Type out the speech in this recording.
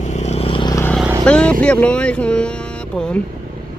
ตืบเรียบร้อยครับผม